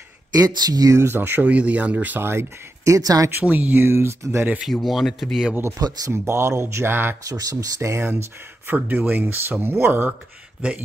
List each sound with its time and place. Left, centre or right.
0.4 s speech: right
0.9 s speech: right
1.5 s speech: centre
2.2 s speech: right
3.4 s speech: right
4.8 s speech: centre
5.8 s speech: right
6.1 s speech: right
7.2 s speech: right
8.7 s speech: right
10.6 s speech: centre